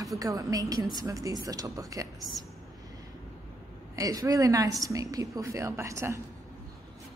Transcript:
Have a go at making some of these little buckets. It's really nice to make people feel better.